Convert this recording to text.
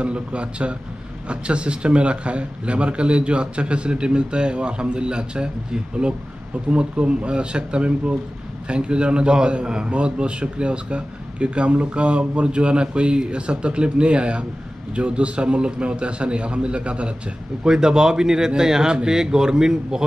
लोग को अच्छा अच्छा सिस्टम में रखा है। लेबर के लिए जो अच्छा फैसिलिटी मिलता है वो अल्हम्दुलिल्लाह अच्छा है। वो लोग हुकूमत को, शेख तमीम को thank you जाना चाहता है, बहुत बहुत शुक्रिया उसका, क्योंकि हम लोग का ऊपर जो है ना कोई ऐसा तकलीफ नहीं आया जो दूसरा मुल्क में होता है, ऐसा नहीं। अल्हम्दुलिल्लाह कतार अच्छा है, कोई दबाव भी नहीं रहता यहाँ पे। गवर्नमेंट बहुत।